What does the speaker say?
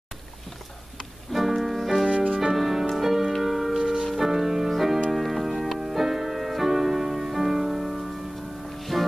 (no speech)